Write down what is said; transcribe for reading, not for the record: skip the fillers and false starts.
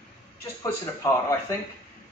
Just puts it apart, I think.